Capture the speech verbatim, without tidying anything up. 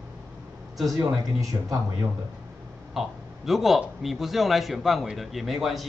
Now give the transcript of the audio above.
这是用来给你选范围用的。好，如果你不是用来选范围的也没关系。